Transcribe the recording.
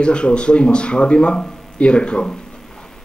Izašao svojim ashabima i rekao: